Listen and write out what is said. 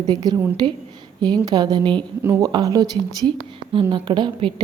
దగ్గర ఉంటే ఏం కాదని నువ్వు ఆలోచించి నన్ను అక్కడ పెట్టావు.